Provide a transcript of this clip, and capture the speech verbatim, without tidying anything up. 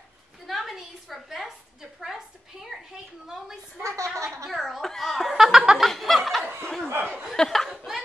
The nominees for Best Depressed Parent Hating Lonely Smart Aleck Girl are.